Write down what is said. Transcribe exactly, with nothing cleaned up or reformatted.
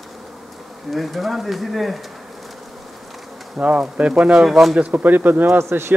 Și deci de un an de zile Da, pe până v-am descoperit pe dumneavoastră și